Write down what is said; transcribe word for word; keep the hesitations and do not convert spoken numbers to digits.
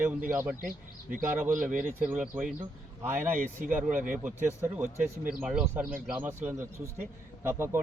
ఉంది కాబట్టి వికారాబాద్లో వేరే చెరువులకు పోయిండు. ఆయన ఎస్సీ గారు కూడా రేపు వచ్చేస్తారు. వచ్చేసి మీరు మళ్ళీ ఒకసారి మీరు గ్రామస్తులందరూ చూస్తే తప్పకుండా.